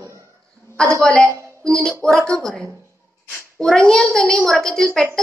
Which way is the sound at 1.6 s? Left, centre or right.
Centre.